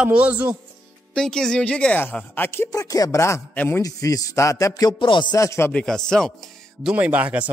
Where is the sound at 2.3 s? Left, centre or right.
Left.